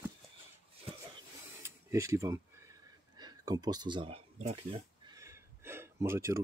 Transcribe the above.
Jeśli Wam kompostu zabraknie, możecie